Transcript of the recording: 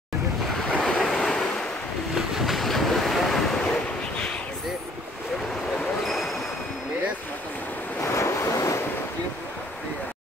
Inglés.